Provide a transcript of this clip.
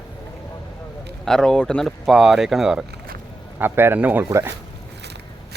ആ റോട്ടിൽ നിന്നിട്ട് പാറേക്കാണ് കാറ്, ആ പെരന്റെ മുകളിൽ കൂടെ.